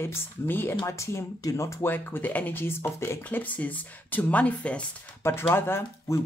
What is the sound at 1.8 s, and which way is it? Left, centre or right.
Speech, left.